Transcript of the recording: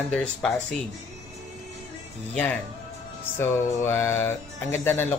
Pasig. Yan. So, ang ganda ng